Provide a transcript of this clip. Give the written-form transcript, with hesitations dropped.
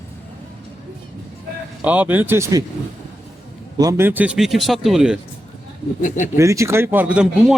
Aa, benim tesbih. Ulan benim tesbihi kim sattı buraya? Benimki kayıp harbiden, bu mu?